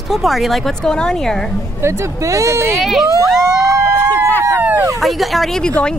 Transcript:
Pool party. Like, what's going on here? The debate! Are any of you going?